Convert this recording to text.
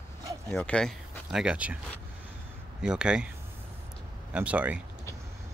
You okay? I got you. You okay? I'm sorry.